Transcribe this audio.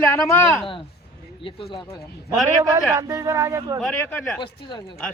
लिहा ना मग. एकच लाख आहे. बरं, एकच द्या. बरं, एकच द्या. 35,000.